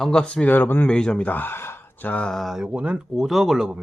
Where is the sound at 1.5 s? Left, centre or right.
Left.